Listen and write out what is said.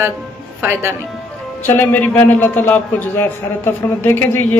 फ़ायदा नहीं। चले मेरी बहन, अल्लाह ताला आपको जज़ाय खैर अता फरमाए। देखें जी, ये।